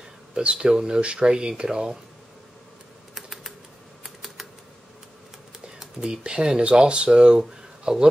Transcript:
but still no stray ink at all. The pen is also a little